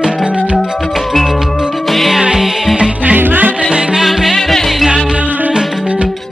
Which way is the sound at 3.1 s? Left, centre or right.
Right.